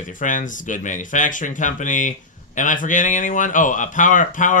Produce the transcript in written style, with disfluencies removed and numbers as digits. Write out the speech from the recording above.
With your friends, good manufacturing company. Am I forgetting anyone? Oh, Power.